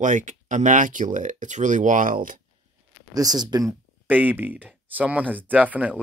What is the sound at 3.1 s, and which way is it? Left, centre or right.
Speech, right.